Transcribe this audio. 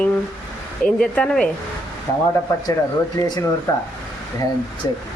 ఏం చేస్తానవే? టమాటా పచ్చడి రోట్లు వేసి నూరుతా.